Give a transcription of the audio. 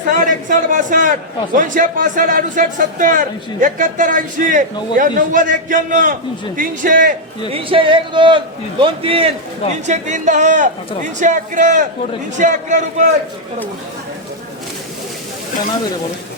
60, 61, 62, 265, 68, 70, 71, 80 या 90, 91, 300, 301, 2, 2, 3, 303, 10, 311, 311 रुपये. काय नाव आहे रे बोला.